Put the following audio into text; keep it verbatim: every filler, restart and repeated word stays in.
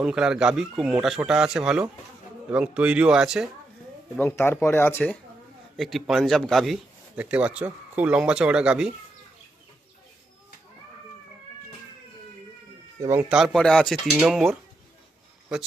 Brown colour গাভী, খুব মোটা সোটা আছে ভালো এবং তৈরিও আছে। এবং তারপরে আছে একটি পাঞ্জাব গাভী, দেখতে পাচ্ছ খুব লম্বা চওড়া গাভী। এবং তারপরে আছে তিন নম্বর। হচ্ছে।